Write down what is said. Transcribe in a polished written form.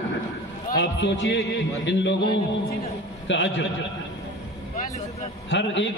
आप सोचिए इन लोगों का अज्र, हर एक।